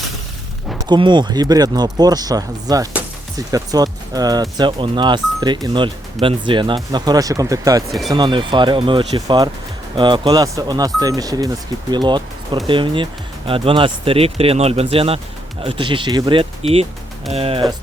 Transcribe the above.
Кому гібридного Porsche за 500, це у нас 3,0 бензина на хорошій комплектації, ксенонові фари, омивачі фар. Колеса у нас це мішеліновський пілот спортивні, 12 рік, 3,0 бензина, точніше гібрид і